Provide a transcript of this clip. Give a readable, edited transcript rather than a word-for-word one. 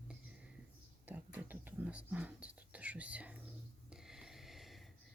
Так, де тут у нас? А, це тут щось.